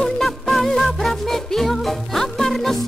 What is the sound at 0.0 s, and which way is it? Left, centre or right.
Music, centre.